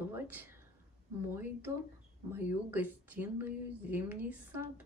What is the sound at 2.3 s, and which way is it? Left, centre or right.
Speech, centre.